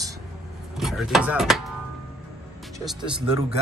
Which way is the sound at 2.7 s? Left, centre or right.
Centre.